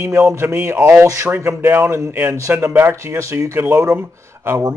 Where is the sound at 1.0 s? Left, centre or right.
Right.